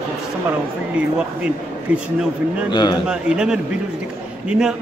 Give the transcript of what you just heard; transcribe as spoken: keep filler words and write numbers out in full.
في السمرة وفي الليل واقفين كيتسناو فنان، الا ما الا ما لبيتوش ديك لأن.